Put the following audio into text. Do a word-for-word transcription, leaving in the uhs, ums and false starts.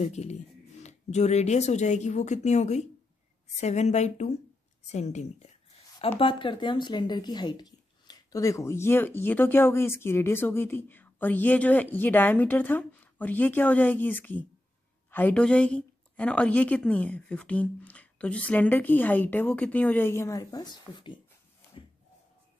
के लिए जो रेडियस हो जाएगी वो कितनी हो गई, seven by two centimetre. अब बात करते हैं हम सिलेंडर की हाइट की। तो देखो ये ये तो क्या हो गई, इसकी रेडियस हो गई थी, और ये जो है ये डायमीटर था, और ये क्या हो जाएगी, इसकी हाइट हो जाएगी, है ना। और ये कितनी है, फिफ्टीन। तो जो सिलेंडर की हाइट है वो कितनी हो जाएगी हमारे पास, फिफ्टीन।